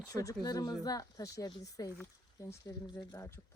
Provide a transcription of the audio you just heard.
Çocuklarımıza taşıyabilseydik, gençlerimize daha çok.